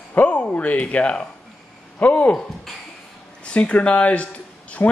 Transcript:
Holy cow. Oh, synchronized.